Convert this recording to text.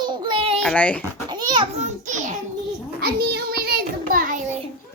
เลย อะไร อันนี้อย่าเพิ่งกินอันนี้ยังไม่ได้สบายเลย